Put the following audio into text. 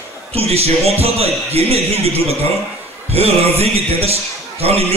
ཐུགས་ཀྱི་བཞེད་དགོངས་མཐའ་དག་གེགས་མེད་ལྷུན་གྱིས་གྲུབ་པ་དང་། བོད་རང་བཙན་གྱི་བདེན་མཐའ་གང་ནས་མྱུར།